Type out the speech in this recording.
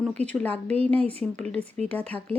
কোনো কিছু লাগবেই না এই সিম্পল রেসিপিটা থাকলে।